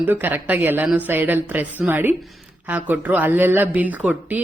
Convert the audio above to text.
ಕರೆಕ್ಟಾಗಿ ಎಲ್ಲಾನು ಸೈಡಲ್ಲಿ ಪ್ರೆಸ್ ಮಾಡಿ ಹಾಕೊಟ್ರು. ಅಲ್ಲೆಲ್ಲ ಬಿಲ್ ಕೊಟ್ಟು.